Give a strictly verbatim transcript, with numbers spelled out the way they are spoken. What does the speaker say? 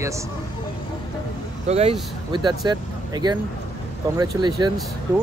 Yes. So guys, with that said, again, congratulations to.